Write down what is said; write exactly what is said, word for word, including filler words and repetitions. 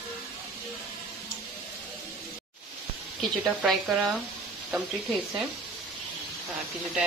কিছুটা ফ্রাই করা কমপ্লিট হয়েছে, আর কিছুটা।